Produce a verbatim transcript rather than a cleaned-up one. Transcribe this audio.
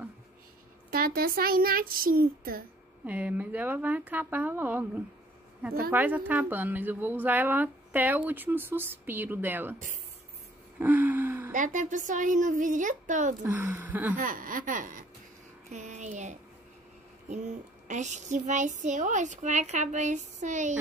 Tá até saindo a tinta. É, mas ela vai acabar logo. Ela tá quase acabando, mas eu vou usar ela até o último suspiro dela. Dá até pra sorrir no vídeo todo. Ai, ai. Acho que vai ser hoje que vai acabar isso aí.